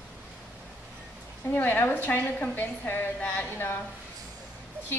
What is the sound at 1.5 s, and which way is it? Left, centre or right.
A woman's voice, left.